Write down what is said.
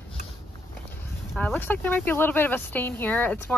Looks like there might be a little bit of a stain here. It's more